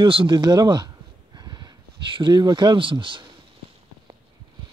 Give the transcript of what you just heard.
Diyorsun dediler ama şuraya bir bakar mısınız?